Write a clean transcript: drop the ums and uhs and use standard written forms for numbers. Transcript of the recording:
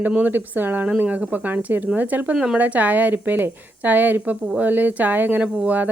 2-3 ടിപ്സുകളാണ് നിങ്ങൾക്കിപ്പോൾ കാണിച്ചു തരുന്നത്. ചിലപ്പം നമ്മുടെ ചായ അരിപ്പയിലെ ചായ അരിപ്പ പോലെ ചായ ഇങ്ങനെ പോവാതെ.